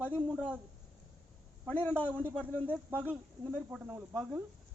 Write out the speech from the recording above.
13வது 12வது ஒண்டி பாடத்தில் வந்து பகுல் இந்த மாதிரி போட்டிருந்தேன் உங்களுக்கு. பகுல்.